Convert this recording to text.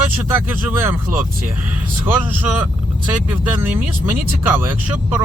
Коротше, так і живемо, хлопці. Схоже, що цей південний міст. Мені цікаво, якщо б.